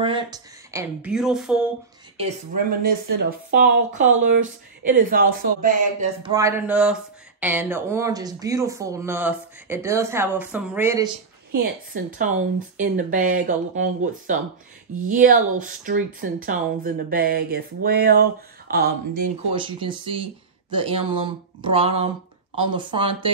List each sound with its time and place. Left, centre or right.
0.0 s a woman's voice: centre
2.1 s speech: right
6.3 s speech: centre
11.9 s speech: right
19.5 s speech: centre